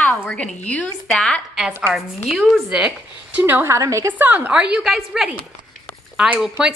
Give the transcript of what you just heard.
We're gonna use that as our music to know how to make a song. Are you guys ready? I will point.